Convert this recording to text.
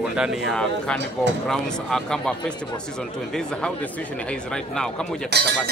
Ndani ya Carnivore Grounds Akamba Festival Season 2. And this is how the situation is right now. Kama hujafika basi.